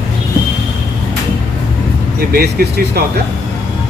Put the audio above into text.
ये बेस किस चीज़ का होता है?